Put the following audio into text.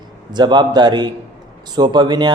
जबाबदारी सोपविण्यात.